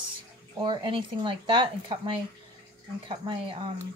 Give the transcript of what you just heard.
Or anything like that and cut my